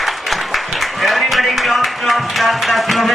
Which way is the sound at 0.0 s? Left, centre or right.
Centre.